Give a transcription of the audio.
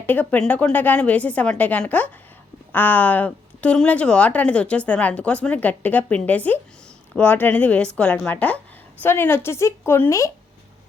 గట్టిగా పిండకుండా కానీ వేసేసామంటే కనుక ఆ తురుములోంచి వాటర్ అనేది వచ్చేస్తుంది. అందుకోసమని గట్టిగా పిండేసి వాటర్ అనేది వేసుకోవాలన్నమాట. సో నేను వచ్చేసి కొన్ని